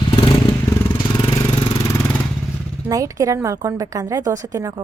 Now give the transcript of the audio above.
Night Kiran ಮಲ್ಕೊಳ್ಬೇಕಂದ್ರೆ dosa ತಿನ್ನೋಕೆ.